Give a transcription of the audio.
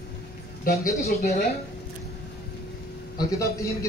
Dan itu saudara, Alkitab ingin